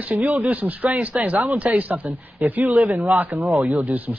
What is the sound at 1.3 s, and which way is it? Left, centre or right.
Speech, right.